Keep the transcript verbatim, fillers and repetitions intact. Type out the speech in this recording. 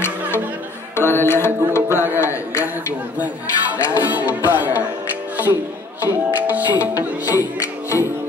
Para lahat bumabagal, lahat bumabagal, lahat bumabagal. Shit, shit, shit, shit, shit.